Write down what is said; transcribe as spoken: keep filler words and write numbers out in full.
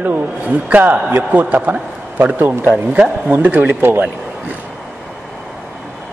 ఇంకా ఎక్కువ తపన పడుతూ ఉంటారు, ఇంకా ముందుకు వెళ్ళిపోవాలి.